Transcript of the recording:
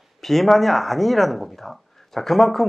비만이 아니라는 겁니다. 자, 그만큼